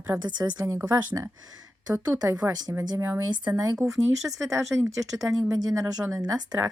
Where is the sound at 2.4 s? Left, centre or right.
Right.